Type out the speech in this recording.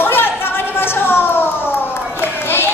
盛り上がりましょう。